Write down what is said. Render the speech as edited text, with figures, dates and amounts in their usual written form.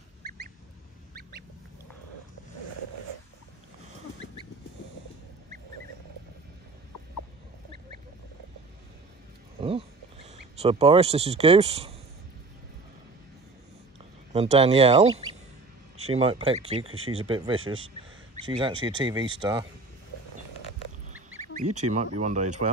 So Boris, this is Goose. And Danielle, she might peck you because she's a bit vicious. She's actually a TV star. You two might be one day as well.